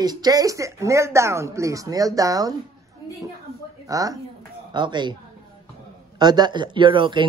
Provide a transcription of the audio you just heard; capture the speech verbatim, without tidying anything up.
Chase, kneel down, please. Kneel down. Hindi niya abot. Huh? Okay. Uh, that, you're okay.